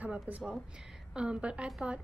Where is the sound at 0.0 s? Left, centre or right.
Centre.